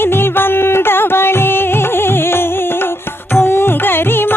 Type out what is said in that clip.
வந்தவளே பொங்கரி.